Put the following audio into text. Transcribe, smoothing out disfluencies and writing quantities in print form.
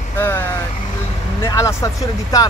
Alla stazione di Taranto.